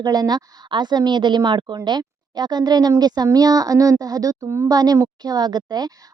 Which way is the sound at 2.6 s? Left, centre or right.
Right.